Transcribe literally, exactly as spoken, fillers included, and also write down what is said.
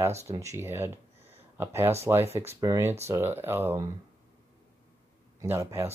And she had a past life experience, uh, um, not a past.